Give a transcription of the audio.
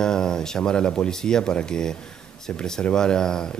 Llamar a la policía para que se preservara.